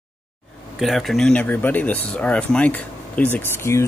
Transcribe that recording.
Good afternoon, everybody. This is RF Mike. Please excuse